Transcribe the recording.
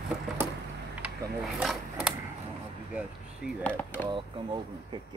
Come over there. I don't know if you guys can see that, so I'll come over and pick you.